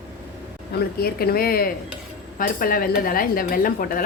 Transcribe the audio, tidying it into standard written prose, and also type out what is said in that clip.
நம்மளுக்கு ஏற்கனவே பருப்பெல்லாம் வெந்ததால் இந்த வெல்லம் போட்டதால்.